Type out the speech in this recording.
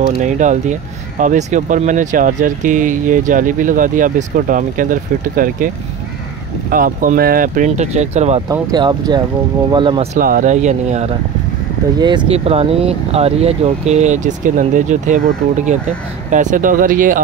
नहीं डाल दिया। अब इसके ऊपर मैंने चार्जर की ये जाली भी लगा दी। अब इसको ड्रम के अंदर फिट करके आपको मैं प्रिंट चेक करवाता हूँ कि अब जो है वो वाला मसला आ रहा है या नहीं आ रहा। तो ये इसकी पुरानी आ रही है जो कि जिसके दंदे जो थे वो टूट गए थे। वैसे तो अगर ये।